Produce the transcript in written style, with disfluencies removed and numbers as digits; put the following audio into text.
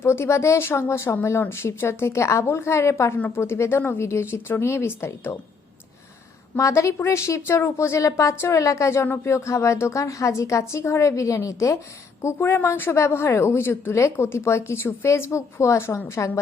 প্রতিবাদে সংবাদ সম্মেলন। শিবচর থেকে আবুল খায়েরের পাঠানো প্রতিবেদন ও ভিডিও চিত্র নিয়ে বিস্তারিত। মাদারীপুরের শিবচর উপজেলার পাঁচচর এলাকায় জনপ্রিয় খাবার দোকান হাজি কাচ্চি ঘরের বিরিয়ানিতে কুকুরের মাংস ব্যবহারের অভিযোগ তুলে কতিপয় কিছু ফেসবুক ভুয়া সাংবাদিক।